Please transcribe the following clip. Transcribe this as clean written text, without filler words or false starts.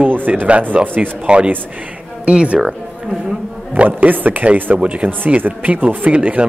The advances of these parties either. What is the case, though, what you can see is that people who feel economic